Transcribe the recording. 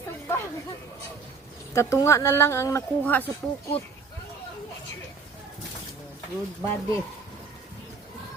Katunga na lang ang nakuha sa pukot. Good body.